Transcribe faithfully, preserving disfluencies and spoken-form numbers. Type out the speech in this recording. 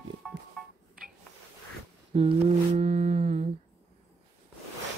Mm.